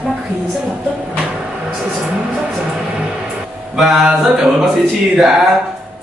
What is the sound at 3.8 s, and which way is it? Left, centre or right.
Music, centre.